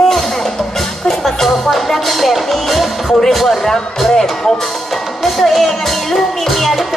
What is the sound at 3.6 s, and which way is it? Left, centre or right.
Speech, centre.